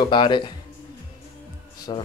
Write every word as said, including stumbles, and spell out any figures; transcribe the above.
About it. So.